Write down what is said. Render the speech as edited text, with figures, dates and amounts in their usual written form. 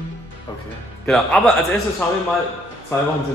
Okay. Genau, aber als erstes schauen wir mal, 2 Wochen sind